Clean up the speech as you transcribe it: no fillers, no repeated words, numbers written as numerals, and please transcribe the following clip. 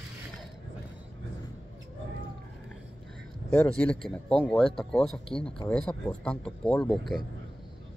Pero decirles que me pongo esta cosa aquí en la cabeza por tanto polvo que.